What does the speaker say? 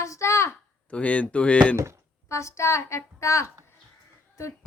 পাঁচটা। তুহিন, তুহিন। পাঁচটা, একটা।